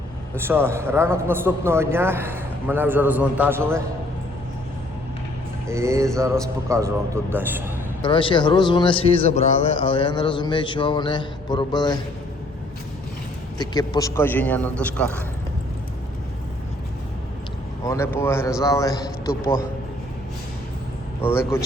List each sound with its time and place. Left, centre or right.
0.3 s a man's voice: centre
5.6 s a man's voice: centre
8.0 s a man's voice: centre
13.6 s a man's voice: centre
17.8 s a man's voice: centre
21.2 s a man's voice: centre